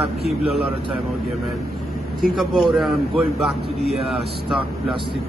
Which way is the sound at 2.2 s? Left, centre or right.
Centre.